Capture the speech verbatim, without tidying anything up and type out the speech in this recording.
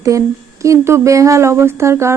কিন্তু বেহাল অবস্থার কারণে।